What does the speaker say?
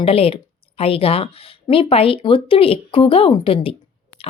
ఉండలేరు. పైగా మీపై ఒత్తిడి ఎక్కువగా ఉంటుంది.